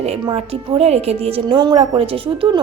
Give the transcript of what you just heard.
মাটি ভরে রেখে দিয়েছে, নোংরা করেছে শুধু।